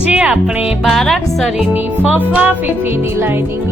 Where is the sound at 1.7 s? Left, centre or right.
Right.